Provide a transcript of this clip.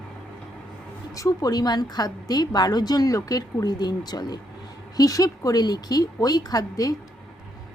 কিছু পরিমাণ খাদ্যে 12 জন লোকের 20 দিন চলে। হিসেব করে লিখি, ওই খাদ্যে।